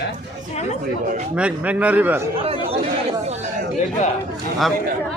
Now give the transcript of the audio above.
মেঘনা রিভার।